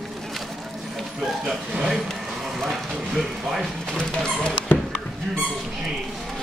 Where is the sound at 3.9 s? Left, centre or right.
Centre.